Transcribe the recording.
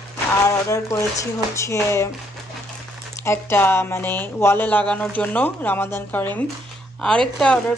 আর order করেছি হচ্ছে একটা মানে ওয়ালে লাগানোর জন্য রামাদান কারিম। আরেকটা অর্ডার।